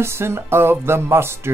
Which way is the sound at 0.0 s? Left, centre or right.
Right.